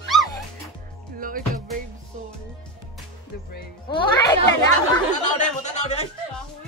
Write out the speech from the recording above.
Lo, a brave soul. The brave. Uy, tanaw. Tanaw dai, mo tanaw dai.